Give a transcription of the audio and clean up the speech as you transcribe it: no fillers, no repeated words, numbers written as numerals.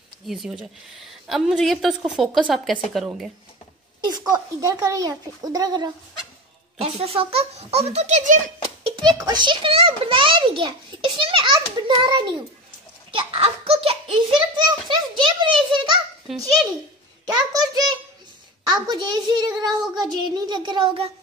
Easy हो जाए। अब मुझे ये बताओ, इसको फोकस आप कैसे करोगे? इसको इधर करो या फिर उधर करो, ऐसे फोकस। और तो क्या जब इतनी कोशिश करना बनाया नहीं गया, इसलिए मैं आज बना रहा नहीं हूँ। क्या आपको क्या इजी लगता है? सिर्फ जे पर इजी लगा, जे नहीं। क्या आपको जे इजी लग रहा होगा, जे नहीं लग रहा होगा।